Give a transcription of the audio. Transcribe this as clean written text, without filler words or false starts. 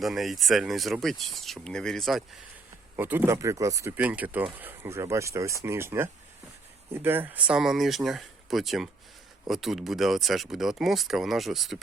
До неї цельний зробити, щоб не вирізати. Отут, наприклад, ступеньки, то вже бачите, ось нижня іде, сама нижня. Потім отут буде, оце ж буде отмостка, вона ж ступенька.